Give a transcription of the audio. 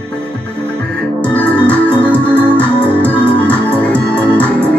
(no speech)